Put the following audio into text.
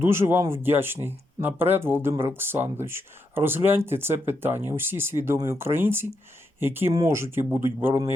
Дуже вам вдячний. Наперед, Володимир Олександрович, розгляньте це питання. Усі свідомі українці, які можуть і будуть боронити.